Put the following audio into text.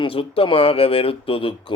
சுத்தமாக வெறுத்தொதுக்கும்.